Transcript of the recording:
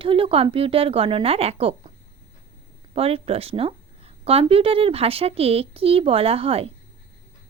হলো কম্পিউটার গণনার একক। পরের প্রশ্ন, কম্পিউটারের ভাষাকে কি বলা হয়?